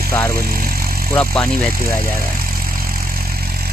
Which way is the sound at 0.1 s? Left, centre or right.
Centre.